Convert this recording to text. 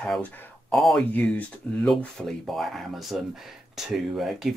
Are used lawfully by Amazon to give